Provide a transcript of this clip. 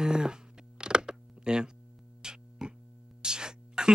Yeah.